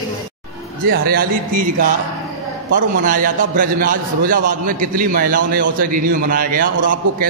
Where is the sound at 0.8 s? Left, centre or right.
Right.